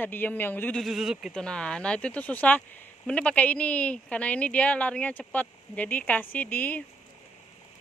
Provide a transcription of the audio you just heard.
Diem yang duduk gitu. Nah itu tuh susah. Mending pakai ini karena ini dia larinya cepat. Jadi kasih di.